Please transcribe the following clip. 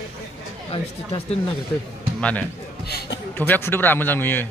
आं स्टेटास दोननो नागिरदों। मानो थफिया खुदोब्रा मोजां नुयो।